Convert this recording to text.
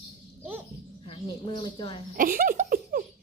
หาหนีบมือไม่จ้อยค่ะ